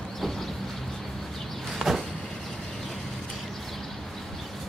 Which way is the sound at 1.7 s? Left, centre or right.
Centre.